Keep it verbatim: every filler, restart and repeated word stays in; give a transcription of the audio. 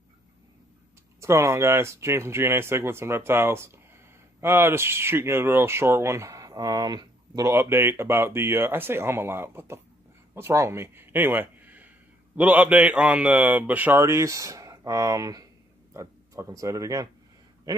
What's going on, guys? Gene from G N A Cichlids and Reptiles. Uh, just shooting you a real short one. Um, little update about the, uh, I say um a lot. What the, what's wrong with me? Anyway, little update on the Brichardi's. Um, I fucking said it again.